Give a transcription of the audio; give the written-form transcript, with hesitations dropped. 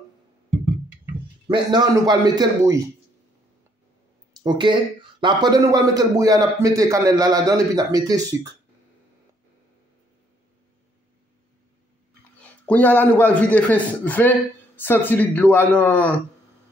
Mentnan nou pral mete l bouyi. Ok. La pandan nou pral mete l bouyi a, n ap mete kanèl la ladan l epi n ap mete sik. Kounye a la nou pral vide 20 santilit dlo a nan.